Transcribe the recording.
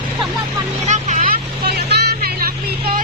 สำหรับคันนี้นะคะ Toyota Hilux Vigo.